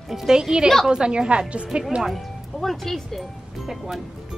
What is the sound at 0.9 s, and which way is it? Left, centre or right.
Speech, right.